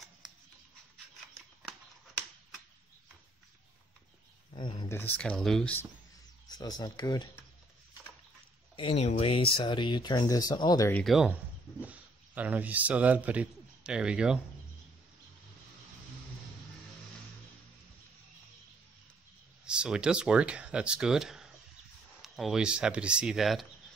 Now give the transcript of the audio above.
This is kind of loose, so that's not good. Anyways, how do you turn this on? Oh, there you go. I don't know if you saw that, but there we go. So it does work. That's good. Always happy to see that.